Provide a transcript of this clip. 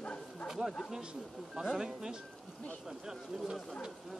Ulan gitmiş. Hastane gitmiş.